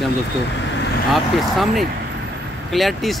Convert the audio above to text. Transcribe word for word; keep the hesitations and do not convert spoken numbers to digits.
दोस्तों, आपके सामने क्लैरिटी।